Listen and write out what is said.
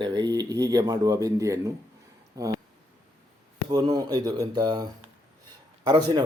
ಈ ಹೀಗೆ ಮಾಡುವ ಬೆಂದಿಯನ್ನು ಸ್ಪೂನು ಇದು ಎಂತ ಅರಶಿನ.